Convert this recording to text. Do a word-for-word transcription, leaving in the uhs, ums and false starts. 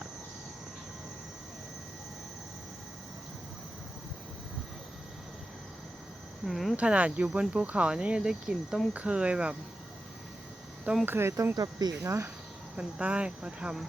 อืมขนาดอยู่บนภูเขานี่ได้กลิ่นต้มเคยแบบ ต้มเคยต้มกะปิเนาะคนใต้เขาทำ